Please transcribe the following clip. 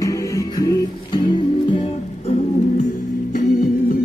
Creeping up on you.